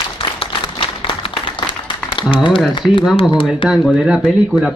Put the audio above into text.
Ahora sí, vamos con el tango de la película.